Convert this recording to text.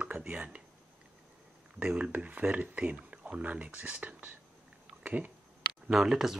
Kathiani. They will be very thin or non-existent. Okay? Now let us